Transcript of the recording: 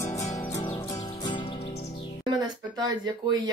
Мене спитають, з якої я.